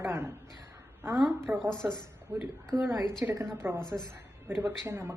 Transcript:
ആ process, കുരുക്കുകൾ അഴിച്ചെടുക്കുന്ന process ഒരുപക്ഷെ നമുക്ക്.